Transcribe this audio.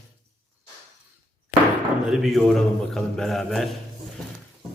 Evet, bunları bir yoğuralım bakalım beraber.